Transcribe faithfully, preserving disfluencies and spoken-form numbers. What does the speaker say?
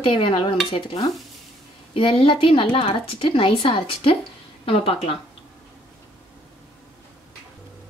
தேவையான அளவு நம்ம சேர்த்துக்கலாம். இது எல்லாத்தையும் நல்லா அரைச்சிட்டு நைஸாக அரைச்சிட்டு நம்ம பார்க்கலாம்.